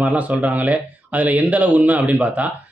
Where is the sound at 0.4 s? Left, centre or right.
Right.